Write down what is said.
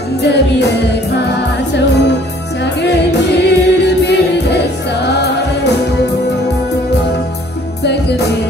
እንደሚረካ ሰው ሲያገኝ ልቤን ደስ አለው። በቅቤ።